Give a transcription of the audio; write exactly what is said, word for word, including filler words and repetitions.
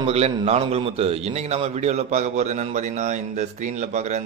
நண்பர்களே, நான் உங்கள் முத்து. இன்றைக்கி நம்ம வீடியோவில் பார்க்க போகிறது என்னென்னு பார்த்தீங்கன்னா, இந்த ஸ்க்ரீனில் பார்க்குற.